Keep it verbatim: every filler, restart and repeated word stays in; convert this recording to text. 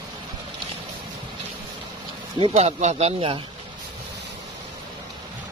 Ini pahat-pahatannya.